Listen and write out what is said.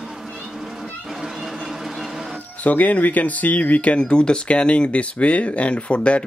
So again we can see we can do the scanning this way, and for that